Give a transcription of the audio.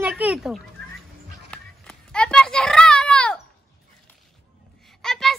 Muñequito. ¡El pez raro! ¡El pez